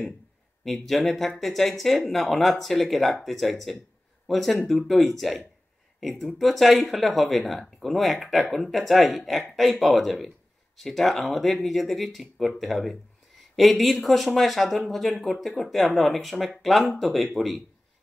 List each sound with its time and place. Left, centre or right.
0.7 s speech: centre